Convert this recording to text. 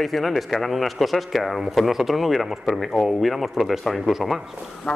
Tradicionales que hagan unas cosas que a lo mejor nosotros no hubiéramos o hubiéramos protestado incluso más.